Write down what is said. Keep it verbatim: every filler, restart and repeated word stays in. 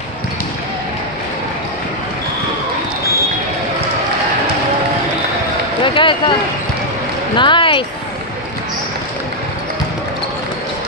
Go, go, go. Nice.